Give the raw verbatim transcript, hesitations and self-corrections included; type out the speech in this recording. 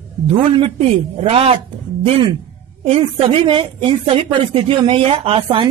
धूल मिट्टी, रात दिन, इन सभी में इन सभी परिस्थितियों में यह आसानी।